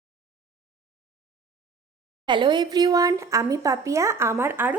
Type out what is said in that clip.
Hello everyone, আমি পাপিয়া। আমার আরও